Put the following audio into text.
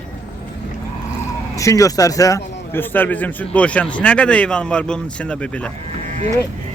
Dişin göstərsə, göstər bizim üçün dovşan dişi. Nə qədər heyvan var bunun içində belə? Biri.